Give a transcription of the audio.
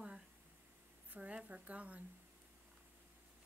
Forever gone.